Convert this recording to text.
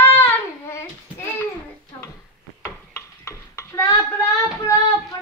Bla bla bla.